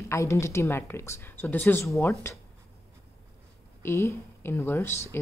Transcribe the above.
Identity matrix. So this is what A inverse.